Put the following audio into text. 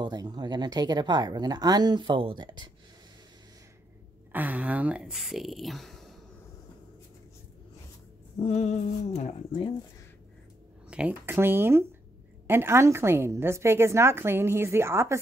We're going to take it apart. We're going to unfold it. Let's see. Okay, clean and unclean. This pig is not clean. He's the opposite.